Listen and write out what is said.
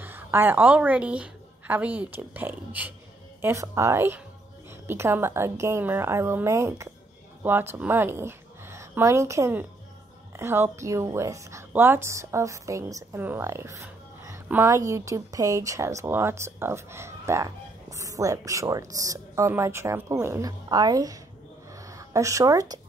I already have a YouTube page. If I become a gamer, I will make lots of money. Money can help you with lots of things in life. My YouTube page has lots of backflip shorts on my trampoline. A short.